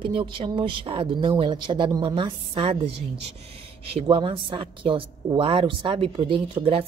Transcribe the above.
Pneu que tinha murchado. Não, ela tinha dado uma amassada, gente. Chegou a amassar aqui, ó, o aro, sabe? Por dentro, graças